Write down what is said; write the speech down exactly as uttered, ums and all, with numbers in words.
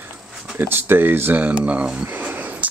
It stays in um,